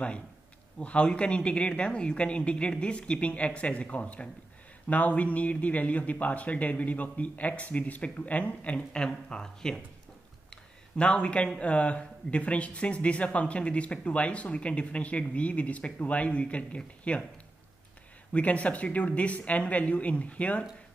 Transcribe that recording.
How you can integrate them? You can integrate this keeping x as a constant. Now we need the value of the partial derivative of the x with respect to n and m are here. Now we can differentiate, since this is a function with respect to y, so we can differentiate v with respect to y, we can get here. We can substitute this n value in here.